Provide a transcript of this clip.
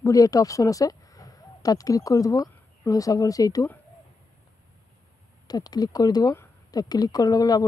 বুলি এটা অপশ্যন আছে, তাত ক্লিক কৰি দিব। চাব পাৰিছে এইটো, তাত ক্লিক কৰি দিব। তাত ক্লিক কৰাৰ লগে লগে।